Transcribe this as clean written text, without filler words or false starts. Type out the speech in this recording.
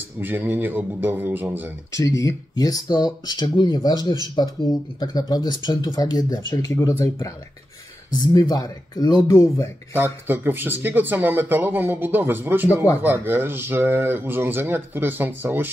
Uziemienie obudowy urządzenia. Czyli jest to szczególnie ważne w przypadku tak naprawdę sprzętów AGD, wszelkiego rodzaju pralek, zmywarek, lodówek. Tak, to wszystkiego, co ma metalową obudowę. Zwróćmy uwagę, że urządzenia, które są w całości